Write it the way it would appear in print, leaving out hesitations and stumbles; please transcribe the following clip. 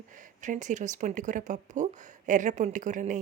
Friends, ఈరోజు పుంటికూర పప్పు, ఎర్ర పుంటికూరని.